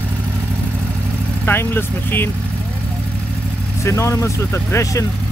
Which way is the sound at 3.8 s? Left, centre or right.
Left.